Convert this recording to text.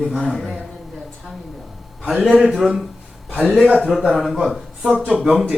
가능한가요? 발레했는데 참이면 발레가 들었다라는 건 수학적 명제.